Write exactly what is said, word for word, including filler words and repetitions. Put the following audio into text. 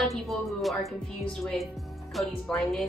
People who are confused with Cody's blindness.